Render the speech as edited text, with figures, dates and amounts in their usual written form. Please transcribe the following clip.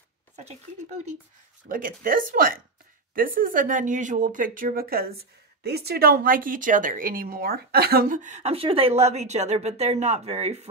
Such a cutie booty. Look at this one. This is an unusual picture because these two don't like each other anymore. I'm sure they love each other, but they're not very